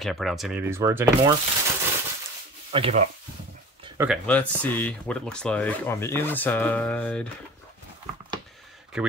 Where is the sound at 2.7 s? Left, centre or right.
Right.